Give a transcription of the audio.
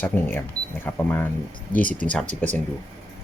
สัก 1 แอมป์นะครับประมาณ 20-30%ดู